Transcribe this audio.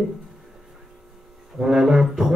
On a là trois